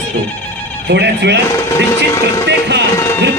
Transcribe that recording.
असतो. थोड्याच वेळात निश्चित प्रत्येक हा.